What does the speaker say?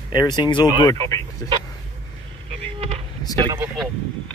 Everything's all good. Copy. Just number 4.